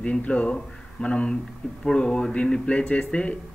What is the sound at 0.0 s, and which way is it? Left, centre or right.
A man's voice, left.